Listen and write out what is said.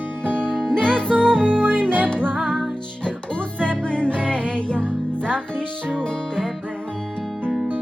Не сумуй, не плач, усе мине, я захищу тебе.